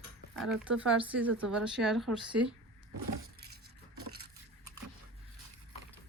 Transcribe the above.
আর তো পারছি যতবার শেয়ার করছি।